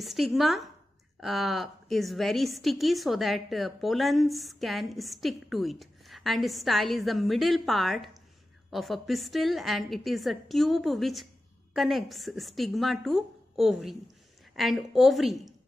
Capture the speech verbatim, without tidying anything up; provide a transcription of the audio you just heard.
Stigma uh, is very sticky so that uh, pollens can stick to it, and style is the middle part of a pistil and it is a tube which connects stigma to ovary. And ovary.